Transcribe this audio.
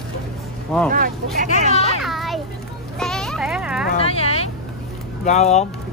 Rồi, của Cát ơi. Té. Té hả? Sao vậy? Đau không?